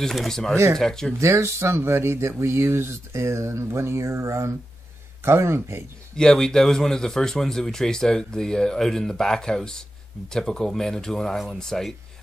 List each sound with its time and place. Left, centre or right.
0.0 s speech: centre
1.2 s speech: right
6.1 s speech: centre